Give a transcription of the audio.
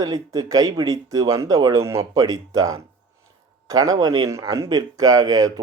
காதலித்து கைபிடித்து வந்தவளும் அப்படித்தான். கணவனின் அன்பிற்காக.